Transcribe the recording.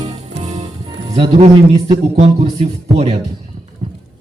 За друге місце у конкурсі «Впоряд».